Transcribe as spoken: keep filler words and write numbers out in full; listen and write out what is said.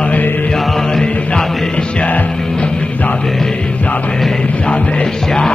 Oj, oj, zabij się, zabij, zabij, zabij się.